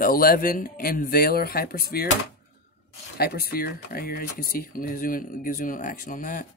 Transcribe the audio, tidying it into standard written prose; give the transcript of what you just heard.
The 11 and Valor Hypersphere. Hypersphere right here, as you can see. Let me zoom in, zoom in action on that.